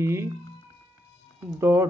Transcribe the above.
Dot.